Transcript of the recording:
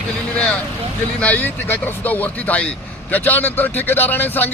केली नाही, ती गटर सुद्धा वरतीच आहे. त्याच्यानंतर ठेकेदाराने सांगितलं.